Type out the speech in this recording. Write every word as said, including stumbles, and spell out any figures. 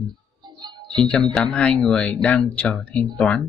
chín trăm tám mươi hai người đang chờ thanh toán.